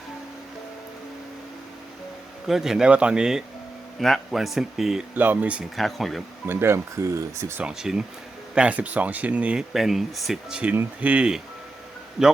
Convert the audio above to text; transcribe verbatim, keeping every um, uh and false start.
ก็จะเห็นได้ว่าตอนนี้ณวันสิ้นปีเรามีสินค้าคงเหลือเหมือนเดิมคือ สิบสอง ชิ้น แต่ สิบสอง ชิ้นนี้เป็น สิบ ชิ้นที่ ยก